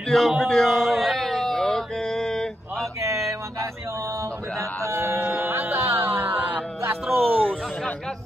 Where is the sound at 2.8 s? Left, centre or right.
Right.